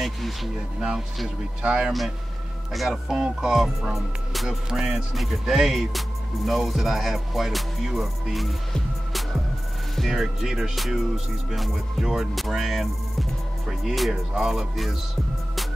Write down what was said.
Yankees. He announced his retirement. I got a phone call from a good friend, Sneaker Dave, who knows that I have quite a few of the Derek Jeter shoes. He's been with Jordan Brand for years. All of his